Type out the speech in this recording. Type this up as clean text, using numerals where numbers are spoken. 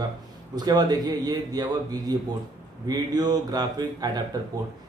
उसके बाद देखिए ये दिया हुआ VGA port, video graphic adapter port।